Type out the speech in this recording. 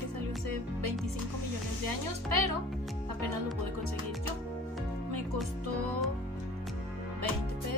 Que salió hace 25 millones de años, pero apenas lo pude conseguir yo. Me costó 20 pesos.